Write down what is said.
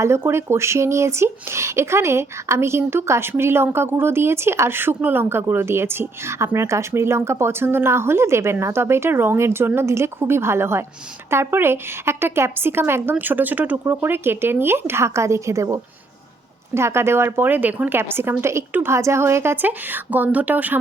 ভালো করে কষিয়ে নিয়েছি। এখানে আমি কিন্তু কাশ্মীরি লঙ্কা গুঁড়ো দিয়েছি আর শুকনো লঙ্কা গুঁড়ো দিয়েছি। আপনার কাশ্মীরি লঙ্কা পছন্দ না হলে দেবেন না, তবে এটা রঙের জন্য দিলে খুবই ভালো হয়। তারপরে একটা ক্যাপসিকাম একদম ছোট ছোট টুকরো করে কেটে নিয়ে ঢাকা রেখে দেবো। ঢাকা দেওয়ার পরে দেখুন ক্যাপসিকামটা একটু ভাজা হয়ে গেছে, গন্ধটাও।